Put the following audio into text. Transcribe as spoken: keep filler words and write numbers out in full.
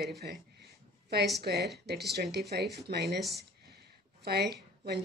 Verify. five square, that is twenty-five, minus five one.